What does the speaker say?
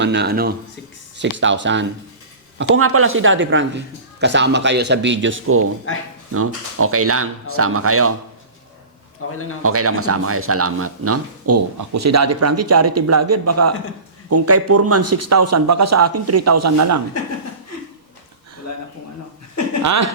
Na ano, 6. 6,000. Ako nga pala si Daddy Frankie. Kasama kayo sa videos ko. Ay. No? Okay lang, sama kayo. Okay lang naman. Okay lang masama kayo, salamat, no? Oh, ako si Daddy Frankie, charity vlogger. Baka kung kay Purman 6,000, baka sa akin 3,000 na lang. Wala na pong ano. Ha?